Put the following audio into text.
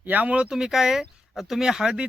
यामुळं तुम्ही काय आहे, तुम्ही हळदी.